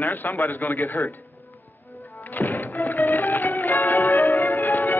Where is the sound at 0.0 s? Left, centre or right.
Left.